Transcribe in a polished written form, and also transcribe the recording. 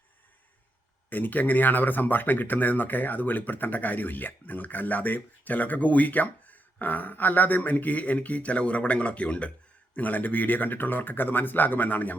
എനിക്കെങ്ങനെയാണ് അവരുടെ സംഭാഷണം കിട്ടുന്നതെന്നൊക്കെ അത് വെളിപ്പെടുത്തേണ്ട കാര്യമില്ല. നിങ്ങൾക്കല്ലാതെ ചിലർക്കൊക്കെ ഊഹിക്കാം. അല്ലാതെയും എനിക്ക് ചില ഉറവിടങ്ങളൊക്കെ ഉണ്ട്. നിങ്ങൾ എന്റെ വീഡിയോ കണ്ടിട്ടുള്ളവർക്കൊക്കെ അത് മനസ്സിലാകുമെന്നാണ് ഞാൻ.